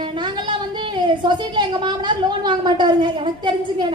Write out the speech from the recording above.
நாங்கெல்லாம் வந்து சொசைட்டில எங்க மாமனார் லோன் வாங்க மாட்டாருங்க, எனக்கு தெரிஞ்சுங்க.